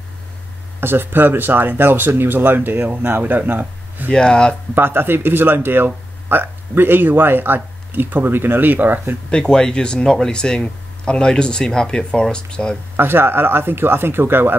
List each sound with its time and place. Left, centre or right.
0.7 s speech: right
4.1 s speech: centre
4.7 s speech: right
9.3 s speech: centre
12.9 s speech: right